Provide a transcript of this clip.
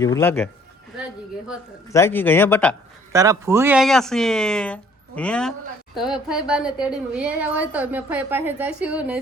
એવું લાગે. જાગી ગઈ હોત. જાગી ગઈ હે બટા, તારા ફૂઈ આયા છે હે. તો હવે ફઈબાને તેડીને વૈયા હોય તો અમે ફઈ પાસે જઈશું ને.